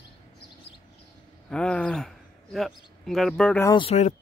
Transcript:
Yep, got a birdhouse right up.